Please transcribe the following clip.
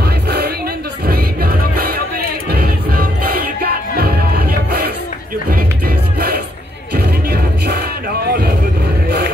Playing in the street, gonna be a big name someday. You got mud on your face, you big disgrace, kicking your can all over the place.